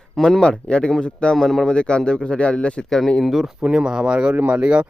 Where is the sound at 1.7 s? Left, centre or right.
Left.